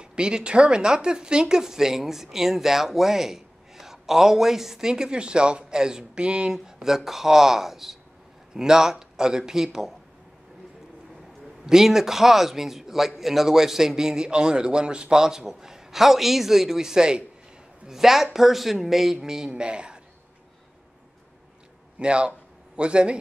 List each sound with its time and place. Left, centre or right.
0.0 s speech: centre
11.6 s a man's voice: centre
21.9 s a man's voice: right